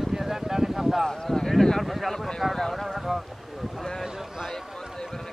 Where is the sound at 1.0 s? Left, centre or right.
Centre.